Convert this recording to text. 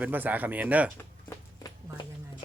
เป็นภาษาเขมรเด้อ ว่ายังไง